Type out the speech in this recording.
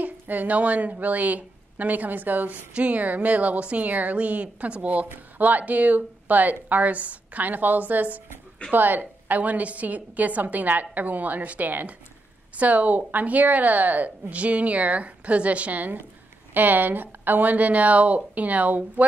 No one really, not many companies go junior, mid-level, senior, lead, principal. A lot do, but ours kind of follows this. But I wanted to get something that everyone will understand. So I'm here at a junior position, and I wanted to know, you know, what